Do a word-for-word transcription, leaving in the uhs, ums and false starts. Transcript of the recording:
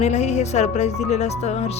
हे सरप्राईज दिलेलं असतं. हर्ष.